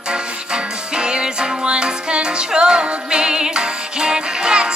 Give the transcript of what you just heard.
And the fears that once controlled me can't get.